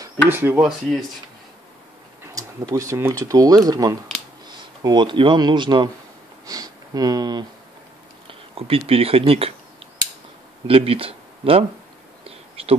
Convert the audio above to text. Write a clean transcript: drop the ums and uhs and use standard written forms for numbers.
Если у вас есть, допустим, мультитул Leatherman, вот, и вам нужно купить переходник для бит, да, чтобы